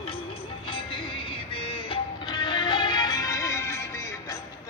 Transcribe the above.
ఇదే ఇదే ఇదే ఇదే.